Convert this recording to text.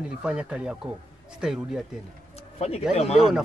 Nilifanya Kariakoo, sitairudia tena. Fanya kitu ya Yaani leo. maana.